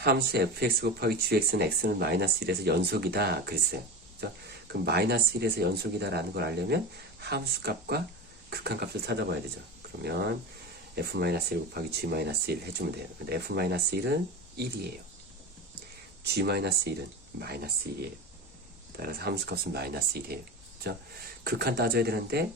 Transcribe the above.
함수 fx 곱하기 gx는 x는 마이너스 1에서 연속이다 그랬어요. 그죠? 그럼 마이너스 1에서 연속이다라는 걸 알려면 함수값과 극한값을 찾아봐야 되죠. 그러면 f-1 곱하기 g-1 해주면 돼요. 근데 f-1은 1이에요. g-1은 마이너스 1이에요. 따라서 함수값은 마이너스 1이에요. 그죠? 극한 따져야 되는데.